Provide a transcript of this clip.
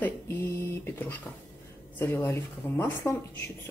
И петрушка. Залила оливковым маслом и чуть-чуть.